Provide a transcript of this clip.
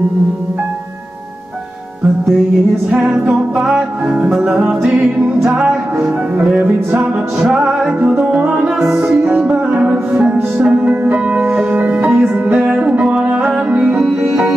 But the years have gone by and my love didn't die. And every time I try, you're the one I see my reflection. Isn't that what I need?